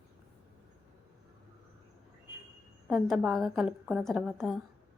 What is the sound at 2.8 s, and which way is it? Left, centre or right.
A woman's voice, centre.